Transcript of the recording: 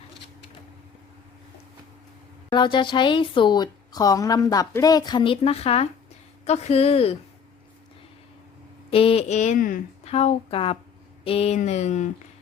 เราจะใช้สูตรของลำดับเลขคณิตนะคะ ก็คือ an เท่ากับ a 1